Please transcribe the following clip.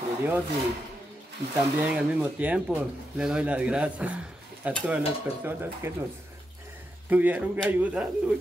Dios y también al mismo tiempo le doy las gracias a todas las personas que nos estuvieron ayudando.